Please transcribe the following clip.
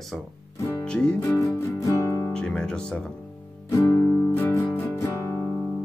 So G, G major 7.